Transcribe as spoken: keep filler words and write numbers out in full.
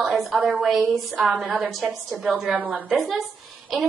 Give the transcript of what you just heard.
As other ways um, and other tips to build your M L M business. And if